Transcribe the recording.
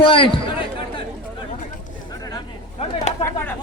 Point.